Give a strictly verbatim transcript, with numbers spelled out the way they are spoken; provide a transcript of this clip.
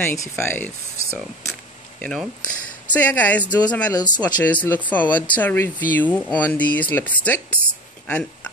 ninety-five. So, you know. So yeah, guys, those are my little swatches. Look forward to a review on these lipsticks. And